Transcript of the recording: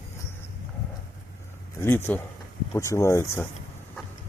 Літо починається.